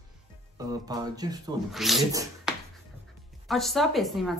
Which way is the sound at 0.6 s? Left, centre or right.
Centre.